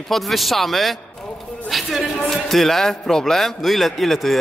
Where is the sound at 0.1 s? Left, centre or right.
Centre.